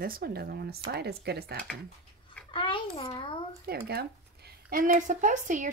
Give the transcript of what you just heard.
This one doesn't want to slide as good as that one. I know. There we go. And they're supposed to, you're